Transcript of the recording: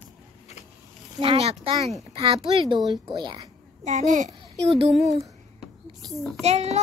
난 약간 밥을 놓을 거야. 나는 이거 너무 샐러드.